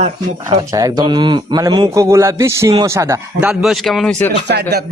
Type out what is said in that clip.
আচ্ছা, একদম মানে মুখও গোলাপি, সিংহ সাদা। দাঁত বয়স কেমন হয়েছে? 4 দাঁত।